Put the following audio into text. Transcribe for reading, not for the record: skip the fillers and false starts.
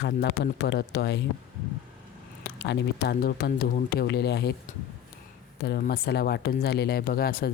कांदा पण परततो आहे आणि मी तांदूळ पण धुवून ठेवलेले आहेत. तर मसाला वाटून झालेला आहे बघा, असं.